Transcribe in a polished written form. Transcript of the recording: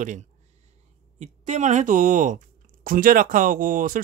그린. 이때만 해도 군제락하고 쓸.